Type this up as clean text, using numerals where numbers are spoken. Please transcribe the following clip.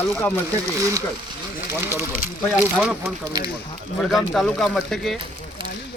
તાલુકા મથકે ફોન કરવું પડે, ફોન કરવું પડે. વડગામ તાલુકા મથકે.